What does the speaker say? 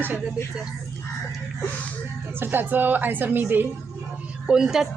तर त्याचं आन्सर मी देईन. कोणत्या?